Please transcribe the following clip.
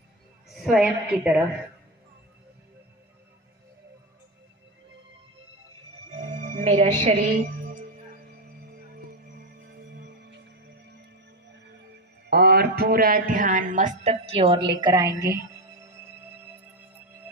स्वयं की तरफ। मेरा शरीर और पूरा ध्यान मस्तक की ओर लेकर आएंगे।